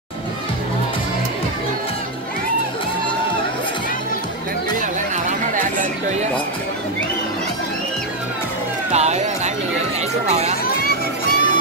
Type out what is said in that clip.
Lên là lên nào đó nó đang lên truy á. Trời, nãy gì nhảy xuống rồi á.